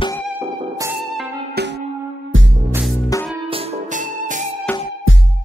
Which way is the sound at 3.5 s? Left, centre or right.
Right.